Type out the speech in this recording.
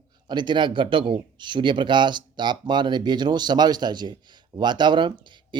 અને તેના ઘટકો સૂર્યપ્રકાશ, તાપમાન અને ભેજનો સમાવેશ થાય છે. વાતાવરણ એ.